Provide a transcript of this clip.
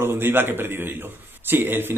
Por donde iba, que he perdido el hilo. Sí, el final.